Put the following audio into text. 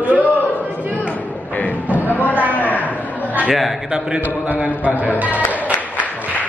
Oke. Tepuk tangan. Ya, kita beri tepuk tangan kepada.